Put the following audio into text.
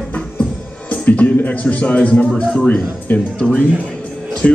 Begin exercise number 3 in 3, 2.